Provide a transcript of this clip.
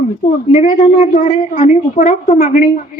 निवेदनाद्वारे आम्ही उपरोक्त मागणी.